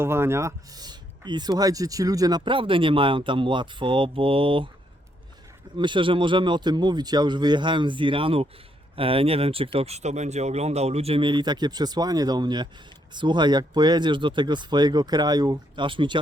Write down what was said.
I słuchajcie, ci ludzie naprawdę nie mają tam łatwo, bo myślę, że możemy o tym mówić. Ja już wyjechałem z Iranu. Nie wiem, czy ktoś to będzie oglądał. Ludzie mieli takie przesłanie do mnie. Słuchaj, jak pojedziesz do tego swojego kraju, aż mi